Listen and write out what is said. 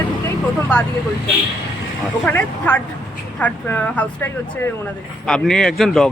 ঢুকেই প্রথম বাঁ দিকে গলিটা, ওখানে থার্ড হাউসটাই হচ্ছে ওনাদের। আপনি একজন ডগ।